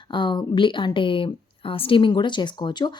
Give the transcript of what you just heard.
అంటే స్టీమింగ్ కూడా చేసుకోవచ్చు.